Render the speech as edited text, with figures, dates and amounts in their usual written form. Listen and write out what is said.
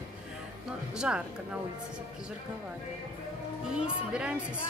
Но жарко на улице, все-таки жарковато. И собираемся.